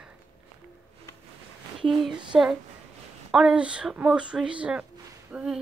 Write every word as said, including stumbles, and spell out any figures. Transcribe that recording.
He said on his most recent.